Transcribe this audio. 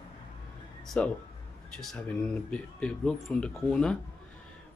So, just having a bit of look from the corner.